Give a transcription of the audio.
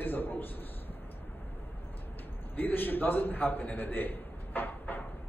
Is a process. Leadership doesn't happen in a day.